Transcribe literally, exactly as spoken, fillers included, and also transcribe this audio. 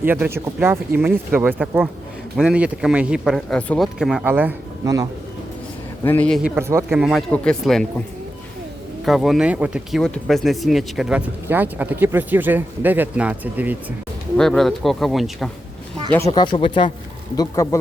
Я, до речі, купляв і мені сподобалось тако. Вони не є такими гіперсолодкими, але ну-ну. Вони не є гіперсолодкими, мають таку кислинку. Кавуни отакі от без насіннячка двадцять п'ять, а такі прості вже дев'ятнадцять, дивіться. Вибрали такого кавунчика. Я шукав, щоб оця дубка була.